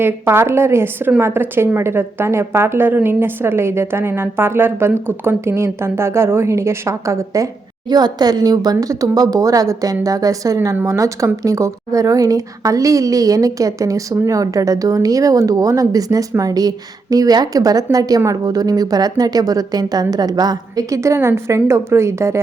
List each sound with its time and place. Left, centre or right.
0.0 s a woman's voice: right
7.9 s a woman's voice: right
20.9 s a woman's voice: right